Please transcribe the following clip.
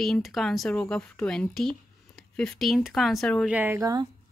14th का answer होगा 20। 15th का आंसर हो जाएगा।